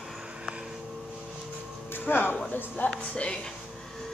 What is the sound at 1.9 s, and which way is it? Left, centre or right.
Speech, left.